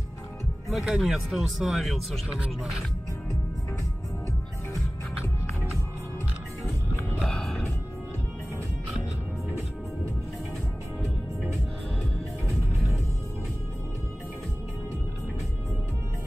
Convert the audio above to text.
Наконец-то установил все, что нужно.